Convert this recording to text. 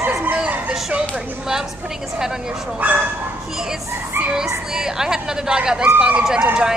His move, the shoulder. He loves putting his head on your shoulder. He is seriously, I had another dog out that was calling a gentle giant.